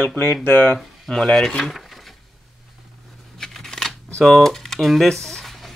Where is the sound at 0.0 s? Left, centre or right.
Left.